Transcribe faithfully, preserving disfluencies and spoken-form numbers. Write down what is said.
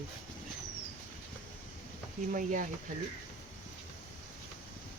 ही मैया आहे खाली.